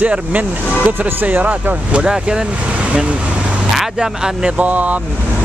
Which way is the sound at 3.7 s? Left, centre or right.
Centre.